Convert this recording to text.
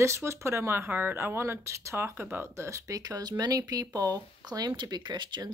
This was put in my heart. I wanted to talk about this because many people claim to be Christians.